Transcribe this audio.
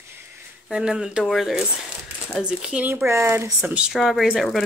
Then in the door there's a zucchini bread, some strawberries that we're going to